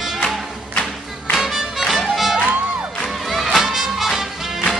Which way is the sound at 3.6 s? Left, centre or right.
Centre.